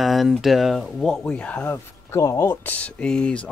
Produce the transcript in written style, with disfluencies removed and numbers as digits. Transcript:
And what we have got is,